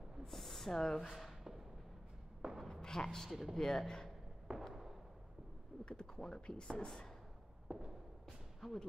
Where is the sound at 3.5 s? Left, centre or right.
Centre.